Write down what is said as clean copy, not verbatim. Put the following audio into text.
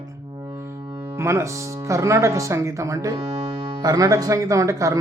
మన కర్ణాటక సంగీతం అంటే.